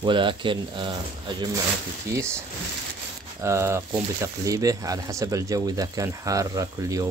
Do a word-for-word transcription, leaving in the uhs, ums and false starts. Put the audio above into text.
ولكن أجمعه في كيس، أقوم بتقليبه على حسب الجو، إذا كان حار كل يوم.